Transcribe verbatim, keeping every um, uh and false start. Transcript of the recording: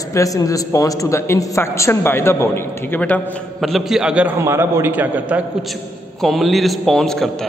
Express in response to the infection by the body. ठीक है बेटा, मतलब कि अगर हमारा बॉडी क्या करता है, कुछ कॉमनली रिस्पॉन्स करता है।